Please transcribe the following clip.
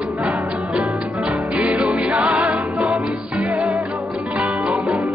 Iluminando mi cielo como un